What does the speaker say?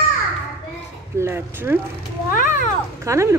Platter. खाना मेरे।